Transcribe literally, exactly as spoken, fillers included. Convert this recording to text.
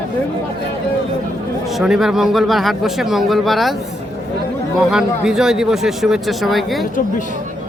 শনিবার মঙ্গলবার হাট বসে, মঙ্গলবার আজ মহান বিজয় দিবসের শুভেচ্ছা সবাইকে। চব্বিশ।